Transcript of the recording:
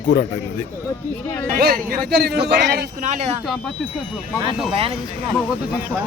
కూర అంట ఇది. తీసుకున్నా లేదా? భయాన తీసుకున్నా.